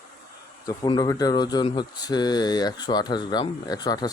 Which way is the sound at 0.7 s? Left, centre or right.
Centre.